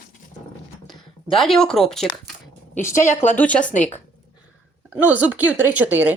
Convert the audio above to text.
Далі окропчик. І ще я кладу часник. Ну, зубків 3-4.